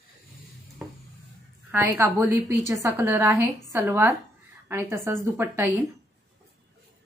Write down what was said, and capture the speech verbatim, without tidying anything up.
हा एक अबोली पीच असा कलर आहे, सलवार आणि तसाच दुपट्टा येईल.